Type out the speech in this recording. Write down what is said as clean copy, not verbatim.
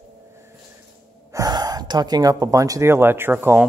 Tucking up a bunch of the electrical.